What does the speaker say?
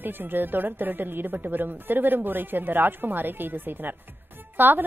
சென்று தொடர் திருட்டில் ஈடுபட்டு வரும் திருவெறும்பூரைச் சேர்ந்த ராஜ்குமாரை கைது செய்தனர். காவல்.